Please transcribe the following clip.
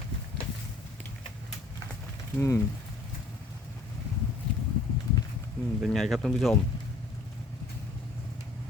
เป็นไงครับท่านผู้ชม